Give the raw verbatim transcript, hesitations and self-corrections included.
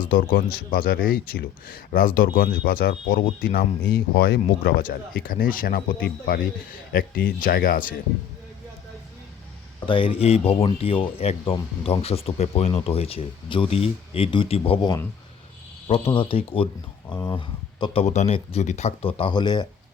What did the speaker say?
রাজদরগঞ্জ বাজারেই ছিল। রাজদরগঞ্জ বাজার পরবর্তী নামই হয় মোগরা বাজার। এখানে সেনাপতি বাড়ি একটি জায়গা আছে। আদায়ের এই ভবনটিও একদম ধ্বংসস্তূপে পরিণত হয়েছে। যদি এই দুইটি ভবন প্রত্নতাত্ত্বিক তত্ত্বাবধানে যদি থাকতো তাহলে।